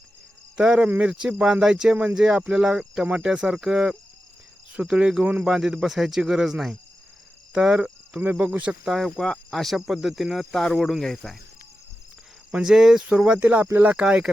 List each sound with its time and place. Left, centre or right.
0.5 s speech: centre
5.2 s speech: right
5.5 s speech: centre
8.4 s speech: right
9.0 s speech: centre
12.6 s speech: centre
13.1 s speech: right
13.4 s speech: right